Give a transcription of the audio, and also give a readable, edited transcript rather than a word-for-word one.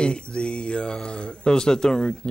Those that don't.